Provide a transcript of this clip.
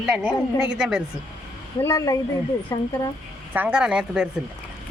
இல்லை, இன்னைக்கு தான் பெருசு. இல்லை இல்லை, இது சங்கரா. சங்கரா நேற்று பெருசு இல்லை.